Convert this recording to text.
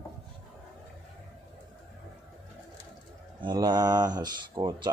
Alah, wis kocak.